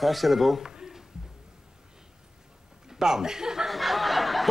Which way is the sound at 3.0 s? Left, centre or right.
Centre.